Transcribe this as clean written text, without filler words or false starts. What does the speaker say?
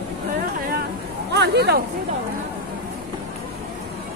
係啊係啊，我呢度。呢度。